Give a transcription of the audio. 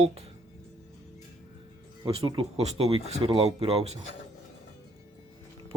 Ось тут у хвостовик сверла впирався.